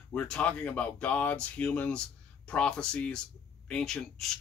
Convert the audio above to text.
We're talking about gods, humans, prophecies, ancient